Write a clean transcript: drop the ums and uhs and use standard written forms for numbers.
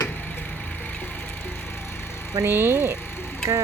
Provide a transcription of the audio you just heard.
วันนี้ก็